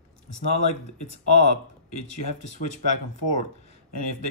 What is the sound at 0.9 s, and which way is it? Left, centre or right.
Speech, left.